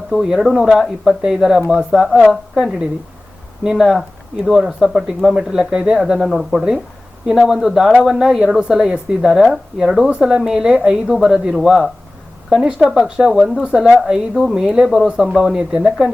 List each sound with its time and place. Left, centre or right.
0.1 s a woman's voice: centre
3.6 s a woman's voice: centre
15.5 s a woman's voice: centre